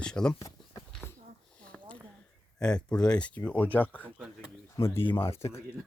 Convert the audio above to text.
Açalım. Evet, burada eski bir ocak mı diyeyim artık.